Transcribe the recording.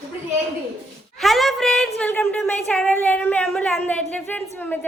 Hello friends, welcome to my channel. నేను మీ అమ్ములు. అందరి friends, మేమైతే.